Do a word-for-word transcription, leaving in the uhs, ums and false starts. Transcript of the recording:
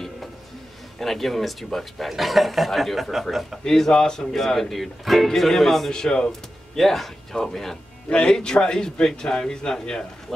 And I'd give him his two bucks back. I'd do it for free. He's an awesome guy. He's a good dude. So Get him anyways, on the show. Yeah. Oh man. Yeah, he try. He's big time. He's not. Yeah.